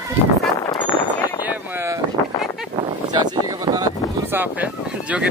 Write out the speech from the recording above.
देखिए चाची जी का बताना चतुर सांप है जो कि।